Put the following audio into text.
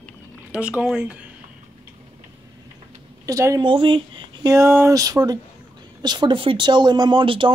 How's it going? Is that a movie? Yeah, it's for the free telly. My mom just